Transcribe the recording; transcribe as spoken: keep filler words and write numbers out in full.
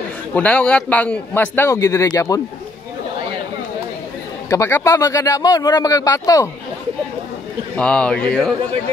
Kung dangog at bang mas dangog gid dire gyapon. Kapag-kapa man kada mo, mura magagbato. Oh, okay.